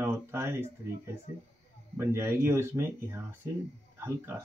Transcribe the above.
होता है, इस तरीके से बन जाएगी। और इसमें यहाँ से हल्का।